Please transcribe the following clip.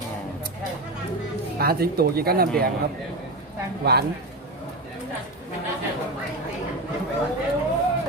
อาหารสิงโตกินกับน้ำแดงครับ หวาน